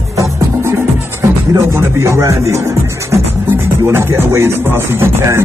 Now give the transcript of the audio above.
You don't want to be around it. You want to get away as fast as you can.